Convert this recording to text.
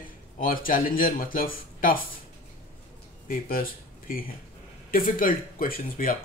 और चैलेंजर मतलब tough papers भी हैं, डिफिकल्ट क्वेश्चंस भी आपको।